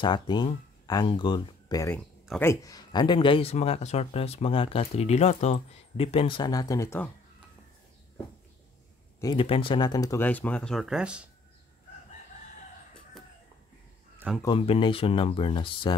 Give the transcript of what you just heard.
Sa ating angle pairing. Okay. And then guys, mga kasortres, mga ka-3D Lotto, depensa natin ito. Okay, depensa natin ito guys, mga kasortres. Ang combination number na 7.